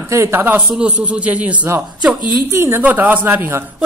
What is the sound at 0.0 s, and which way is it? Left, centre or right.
Speech, right.